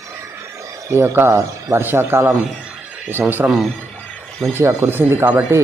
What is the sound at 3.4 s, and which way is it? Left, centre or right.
Speech, right.